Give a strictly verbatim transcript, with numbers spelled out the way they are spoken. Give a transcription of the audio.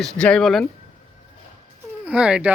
যাই বলেন, হ্যাঁ, এটা।